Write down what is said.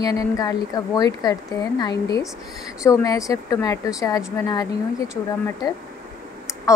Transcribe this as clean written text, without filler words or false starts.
And garlic avoid करते हैं 9 days. सो मैं सिर्फ टोमेटो से आज बना रही हूँ ये चूड़ा मटर।